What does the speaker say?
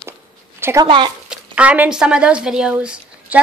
Check out that. I'm in some of those videos.